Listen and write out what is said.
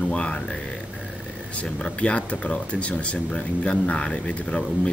Annuale sembra piatta, però attenzione, sembra ingannare, vedete, però un mese.